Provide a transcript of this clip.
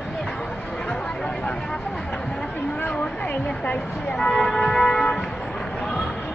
La señora Olga, ella está ahí cuidando.